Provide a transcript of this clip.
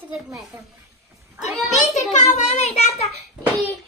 Da gledamo. Vidite kao mama i tata i.